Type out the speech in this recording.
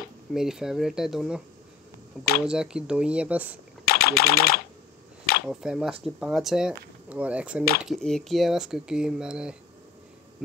मेरी फेवरेट है दोनों। ग्रोजा की दो ही है बस ये दोनों, और फेमस की 5 है और XM8 की एक ही है बस, क्योंकि मैंने।